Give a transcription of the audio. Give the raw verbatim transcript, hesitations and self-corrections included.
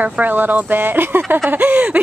Her for a little bit.